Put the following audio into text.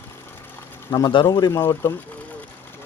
நம்ம தருமபுரி மாவட்டம்.